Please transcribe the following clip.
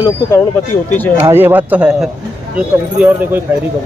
लोग तो करोड़पति होते ही। हाँ, ये बात तो है। एक कबूतरी और देखो, एक खैरी।